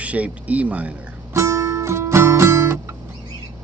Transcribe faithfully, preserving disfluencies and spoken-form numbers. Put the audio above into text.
Shaped E minor.